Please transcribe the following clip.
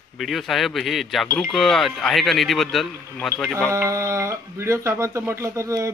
BDO साहेब हे जागरूक आहे का निधीबद्दल? महत्त्वाची बाब. BDO साहेबांचं म्हटलं तर.